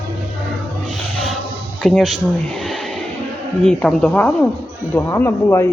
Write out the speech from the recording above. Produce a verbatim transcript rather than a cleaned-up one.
Звісно, їй там догана, догана була.